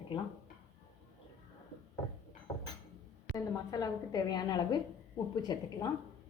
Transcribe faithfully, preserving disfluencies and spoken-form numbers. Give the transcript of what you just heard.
இந்த மசாலாவுக்கு தேவையான அளவு உப்பு சேர்த்துக்கலாம்.